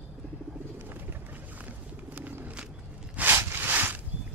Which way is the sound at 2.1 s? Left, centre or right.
Right.